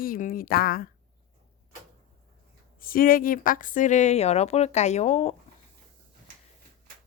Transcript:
입니다. 시래기 박스를 열어볼까요?